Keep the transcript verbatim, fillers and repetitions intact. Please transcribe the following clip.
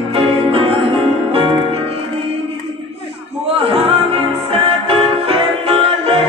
Hangin Satan.